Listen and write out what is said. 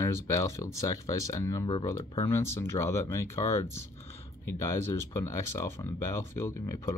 Enters the battlefield, sacrifice any number of other permanents, and draw that many cards. When he dies, or is put in exile from the battlefield. You may put